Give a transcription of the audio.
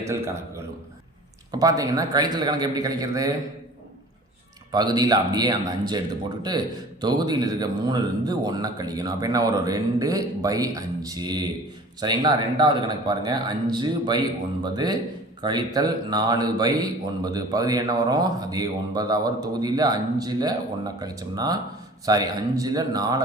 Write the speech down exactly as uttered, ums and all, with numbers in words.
கழித்தல் கணக்குகளும். இப்போ பார்த்தீங்கன்னா கழித்தல் கணக்கு எப்படி கழிக்கிறது? பகுதியில் அப்படியே அந்த அஞ்சு எடுத்து போட்டுட்டு தொகுதியில் இருக்க மூணுலேருந்து ஒன்றை கழிக்கணும். அப்போ என்ன வரும்? ரெண்டு பை அஞ்சு. சரிங்களா? ரெண்டாவது கணக்கு பாருங்கள். அஞ்சு பை ஒன்பது கழித்தல் நாலு பை ஒன்பது. பகுதி என்ன வரும்? அதே ஒன்பதாவது தொகுதியில் அஞ்சில் ஒன்றை கழிச்சோம்னா, சாரி, அஞ்சில் நாலு.